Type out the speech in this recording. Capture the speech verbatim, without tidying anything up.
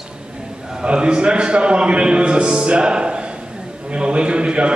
Uh, these next couple I'm gonna do as a set. I'm gonna link them together.